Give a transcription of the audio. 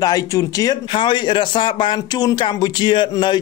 ដាយជូនជាតិ ហើយរក្សាបានជូនកម្ពុជានៅ។